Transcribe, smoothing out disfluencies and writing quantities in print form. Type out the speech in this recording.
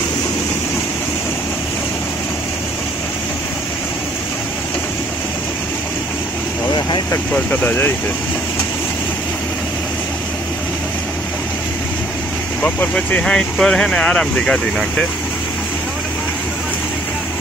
હવે 60 પર કદાચ જાય છે. બપોર પછી 60 પર હે ને આરામથી કાઢી નાખે.